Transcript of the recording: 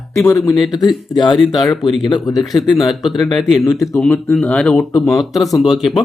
അട്ടിമറി മുന്നേറ്റത്തിൽ ആര്യൻ താഴെ പോയിരിക്കുകയാണ്. 1,42,894 വോട്ട് മാത്രം സ്വന്തമാക്കിയപ്പോൾ.